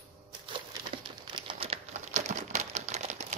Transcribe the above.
(no speech)